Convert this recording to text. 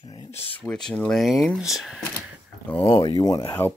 All right, switching lanes. Oh, you want to help